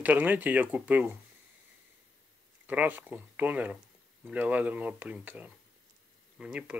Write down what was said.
Інтернеті я купив краску, тонер для лазерного принтера. Мені.